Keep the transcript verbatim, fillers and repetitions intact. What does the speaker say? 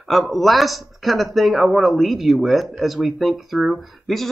Um, last kind of thing I want to leave you with as we think through, these are